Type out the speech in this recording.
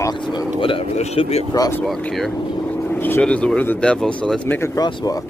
Whatever, there should be a crosswalk here. Should is the word of the devil, so let's make a crosswalk.